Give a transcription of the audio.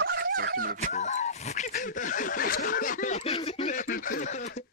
There's too many people.